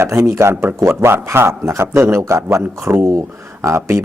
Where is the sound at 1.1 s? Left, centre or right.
Right.